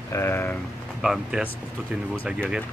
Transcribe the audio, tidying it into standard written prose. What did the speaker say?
Bande test pour tous les nouveaux algorithmes.